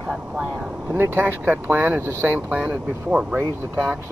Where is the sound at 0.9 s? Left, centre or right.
Right.